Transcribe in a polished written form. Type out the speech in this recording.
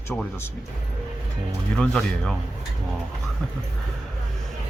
쪽으로 해줬습니다. 오, 이런 자리예요. 와.